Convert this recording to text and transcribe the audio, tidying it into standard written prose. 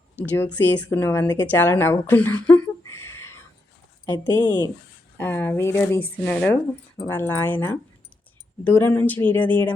Jokes చేసుకున్నాం, అందుకే చాలా నవ్వుకున్నాం. అయితే వీడియో తీస్తున్నాడు వాళ్ళ ఆయన. దూరం నుంచి వీడియో తీయడం.